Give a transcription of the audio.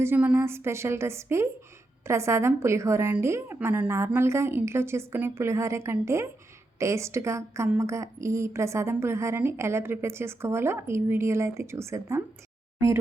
ఈరోజు మన special recipe ప్రసాదం పులిహోర అండి. మనం నార్మల్గా ఇంట్లో చేసుకునే పులిహోర కంటే టేస్ట్గా కమ్మగా ఈ ప్రసాదం పులిహోరని ఎలా ప్రిపేర్ చేసుకోవాలో ఈ వీడియోలో అయితే చూసేద్దాం. మీరు.